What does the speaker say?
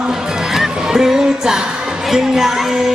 หรือจะยังไง